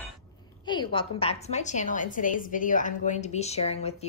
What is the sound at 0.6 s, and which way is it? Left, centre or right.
A woman's voice, centre.